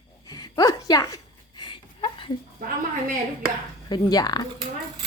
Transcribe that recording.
โอ้ยอยาก มาเอามาให้แม่ลูกอยาก เพิ่นอยาก ลูกน้อย